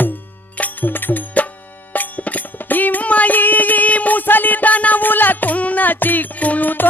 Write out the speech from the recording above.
ఇమ్మయి ముసలితనములకున్న చిక్కులు.